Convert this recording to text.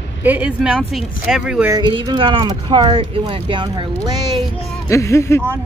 It is mounting everywhere. It even got on the cart. It went down her legs, on